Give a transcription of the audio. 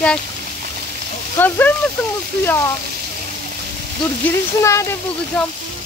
Gel. Hazır mısın bu suya? Dur, girişi nerede bulacağım?